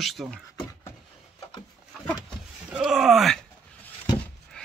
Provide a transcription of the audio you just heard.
Что? Ой.